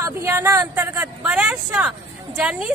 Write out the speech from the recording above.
अभियानाअंतर्गत बऱ्याचशा ज्यांनी